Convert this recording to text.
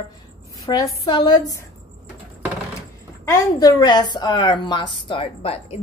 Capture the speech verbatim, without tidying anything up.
Fresh salads. And the rest are mustard, but it